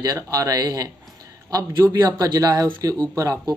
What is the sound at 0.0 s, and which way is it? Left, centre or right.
Speech, right.